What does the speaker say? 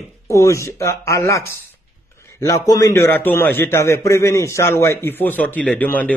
À l'axe, la commune de Ratoma, je t'avais prévenu, Charles White, il faut sortir les demander.